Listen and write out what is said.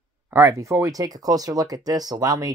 Alright, before we take a closer look at this, allow me